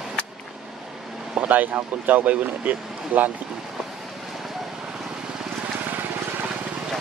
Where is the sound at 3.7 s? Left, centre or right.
Centre.